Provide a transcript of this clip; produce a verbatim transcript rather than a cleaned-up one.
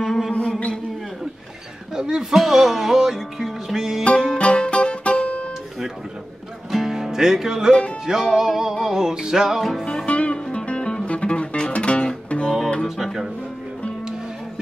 Before you accuse me. Snyggt, brorsan. Take a look at yourself. Ja, nu snackar vi.